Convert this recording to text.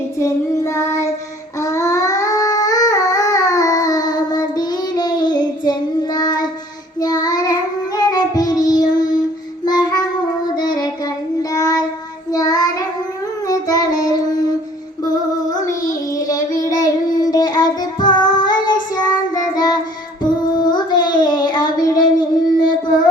ചെന്നാൽ, ആ മദീനയിൽ ചെന്നാൽ ഞാനങ്ങനെ പിരിയും. മഹമൂദരെ കണ്ടാൽ ഞാനങ്ങ് തളരും. ഭൂമിയിലെവിടെയുണ്ട് അതുപോലെ ശാന്തത? പൂവേ അവിടെ നിന്ന്.